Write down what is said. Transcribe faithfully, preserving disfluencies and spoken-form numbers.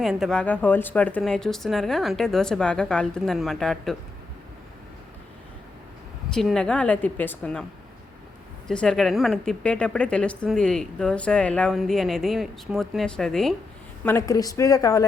ఎంత బాగా హోల్స్ పడుతున్నాయో చూస్తున్నారుగా, అంటే దోశ బాగా కాలుతుందనమాట. అట్టు చిన్నగా అలా తిప్పేసుకుందాం. చూసారు కదండి, మనకు తిప్పేటప్పుడే తెలుస్తుంది దోశ ఎలా ఉంది అనేది, స్మూత్నెస్ అది. మనకు క్రిస్పీగా కావాలంటే.